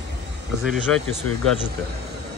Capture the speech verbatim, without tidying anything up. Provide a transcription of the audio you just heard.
Заряжайте свои гаджеты.